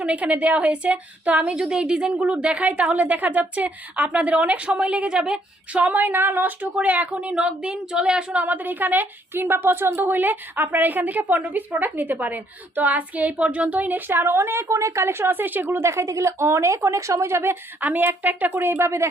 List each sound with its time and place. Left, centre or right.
0.0 s a woman's voice: right
5.8 s a woman's voice: right; by 8.4 s centre
8.4 s a woman's voice: right